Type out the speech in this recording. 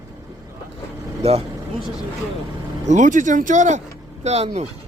Да. Лучше, ніж вчора. Лучше, ніж вчора? Та ну.